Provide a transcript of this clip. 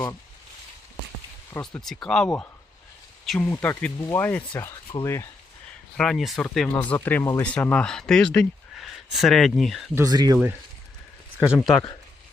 Просто цікаво, чому так відбувається, коли ранні сорти в нас затрималися на тиждень, середні дозріли, скажімо так.